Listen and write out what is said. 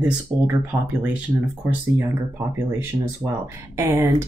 this older population and of course the younger population as well. And